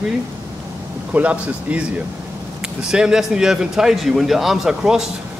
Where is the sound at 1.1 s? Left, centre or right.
Centre.